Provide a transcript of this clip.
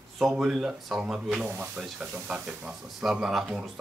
Sog' bo'linglar, salomat bo'linglar, omad sizlarni hech qachon tark etmasin. Sizlar bilan Rahmon Rustam.